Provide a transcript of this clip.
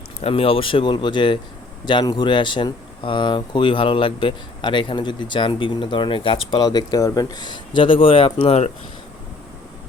আমি অবশ্যই বলবো যে যান, ঘুরে আসেন, খুবই ভালো লাগবে। আর এখানে যদি যান বিভিন্ন ধরনের গাছপালাও দেখতে পারবেন, যাতে করে আপনার।